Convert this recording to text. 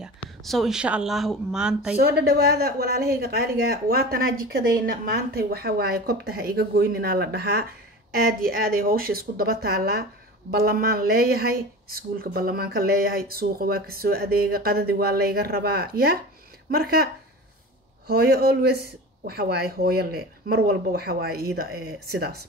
So insha Allahu maantay. Soo dhadhawaada walaalahayga qaaliga. Waatanaa jikadayna maantay. Waxa waaye kobtaha iga goyninaa la dhahaa. Aad iyo aaday howsha isku daba taalaa. Ballamaan leeyahay, iskuulka ballamaan ka leeyahay, suuqa waa kasoo adeega, qadadii waa layga rabaa. Ya marka hooyo always waxa waaye hooyo le mar walba waxa waaye iyada sidaas.